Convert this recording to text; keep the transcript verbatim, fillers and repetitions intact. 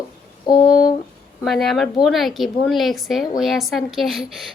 ও মানে আমার বোন আর কি, বোন লেখছে ওই এহসানকে।